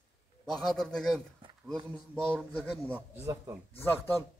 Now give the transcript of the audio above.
Бахадыр деген өзіміздің бауырымыз екен мына. Жизақтан. Жизақтан.